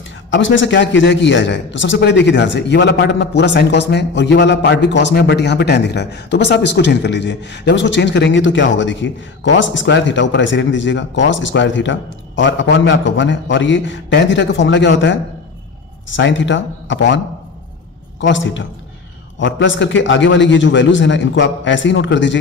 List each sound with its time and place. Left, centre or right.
0.3 s a man's voice: left
18.2 s a man's voice: left